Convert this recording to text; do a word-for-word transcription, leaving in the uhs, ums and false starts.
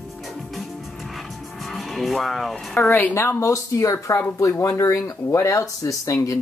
Wow. Alright, now most of you are probably wondering what else this thing can